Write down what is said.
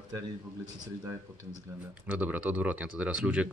Bakterii w ogóle ci coś daje pod tym względem. No dobra, to odwrotnie, to teraz ludzie,